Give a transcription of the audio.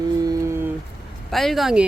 빨강에.